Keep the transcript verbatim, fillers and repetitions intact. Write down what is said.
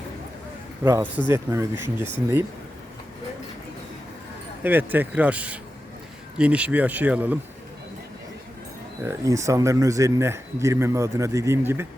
Rahatsız etmeme düşüncesindeyim. Evet, tekrar geniş bir açıyı alalım. Ee, insanların özeline girmeme adına dediğim gibi.